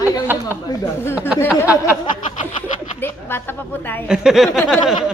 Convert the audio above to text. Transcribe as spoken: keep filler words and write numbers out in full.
Ayaw niya mabasa. Hindi, bata pa po tayo.